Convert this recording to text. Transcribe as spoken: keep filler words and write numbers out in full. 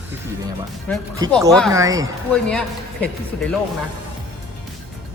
พี่สีเป็นไงบ้าง พริกโกดไง ถ้วยเนี้ยเผ็ดที่สุดในโลกนะ